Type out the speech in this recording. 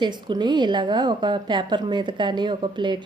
చేసుకుని ఇలాగా ఒక పేపర్ మీద కానీ ఒక ప్లేట్.